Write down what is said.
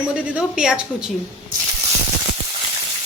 এর মধ্যে দিয়ে দেবো পেঁয়াজ কুচি।